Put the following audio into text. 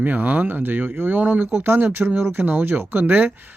이제 요 놈이 꼭 단엽처럼 이렇게 나오죠. 근데